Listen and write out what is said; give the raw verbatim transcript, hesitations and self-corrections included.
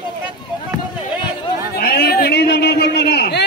काय कोणी दंगा करू नका.